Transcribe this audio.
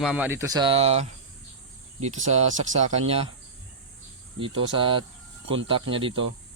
Mama dito sa saksakan niya. Dito sa contact niya dito.